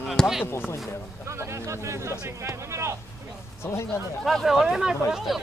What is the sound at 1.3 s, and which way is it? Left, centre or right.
Speech, right.